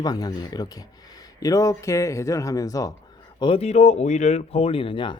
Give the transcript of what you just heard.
방향이에요. 이렇게 회전을 하면서 어디로 오일을 퍼올리느냐?